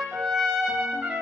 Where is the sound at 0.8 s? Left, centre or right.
Centre.